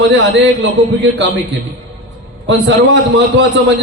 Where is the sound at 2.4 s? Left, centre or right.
Right.